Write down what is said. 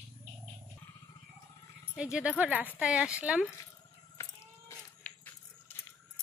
এই যে দেখো রাস্তায় আসলাম।